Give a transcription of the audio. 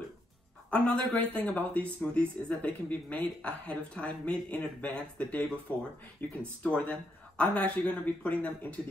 Another great thing about these smoothies is that they can be made ahead of time, made in advance the day before. You can store them. I'm actually going to be putting them into the